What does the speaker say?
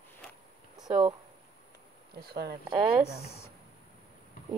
So It's fine if it's upside down. S.